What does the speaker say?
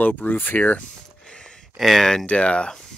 Slope roof here, and